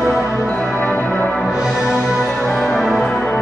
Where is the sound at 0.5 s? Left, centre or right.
Centre.